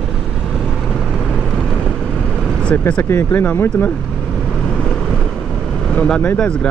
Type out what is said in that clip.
Você pensa que inclina muito, né? Não dá nem 10 graus.